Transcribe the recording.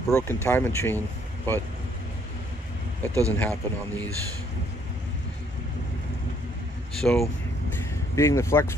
Broken timing chain, but that doesn't happen on these. So, being the Flex